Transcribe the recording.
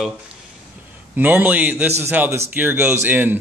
Normally, this is how this gear goes in.